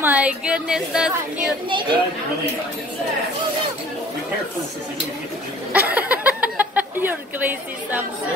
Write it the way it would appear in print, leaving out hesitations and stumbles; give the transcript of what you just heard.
My goodness, that's cute. Be careful. You're crazy, Sam.